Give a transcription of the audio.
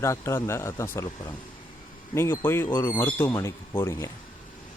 டாக்டராக இருந்தால் அதுதான் சொல்ல போகிறாங்க. நீங்கள் போய் ஒரு மருத்துவமனைக்கு போகிறீங்க.